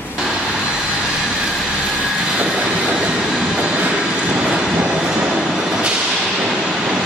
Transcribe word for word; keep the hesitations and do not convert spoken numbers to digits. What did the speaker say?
(no speech)